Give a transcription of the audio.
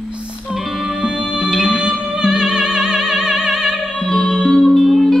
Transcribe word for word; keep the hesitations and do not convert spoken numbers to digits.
Somewhere over